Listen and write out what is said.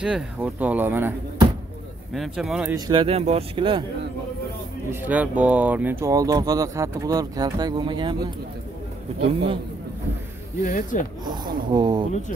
O'rtoqlar, mana. Menimcha mana eshiklarda ham bor shekilli. Eshiklar bor. Menimcha oldi orqada qattiq ular kaltak bo'lmaganmi? Butunmi? Yili nechi? Xo'p.